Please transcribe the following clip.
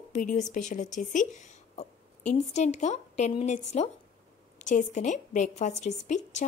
Video special వచ్చేసి ఇన్స్టెంట్గా 10 మినిట్స్లో చేసుకునే బ్రేక్ఫాస్ట్ రెసిపీ.